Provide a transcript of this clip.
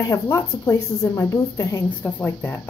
I have lots of places in my booth to hang stuff like that